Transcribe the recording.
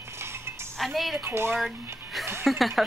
I need a cord.